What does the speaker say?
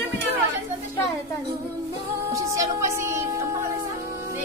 Si ano pa si, ang pangalan sa?